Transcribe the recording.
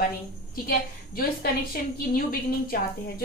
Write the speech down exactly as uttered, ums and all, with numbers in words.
बने, ठीक है, जो इस कनेक्शन की न्यू बिगिनिंग चाहते हैं, जो।